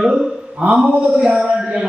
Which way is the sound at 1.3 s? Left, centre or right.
Centre.